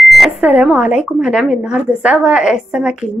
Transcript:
السلام عليكم. هنعمل النهارده سوا السمك.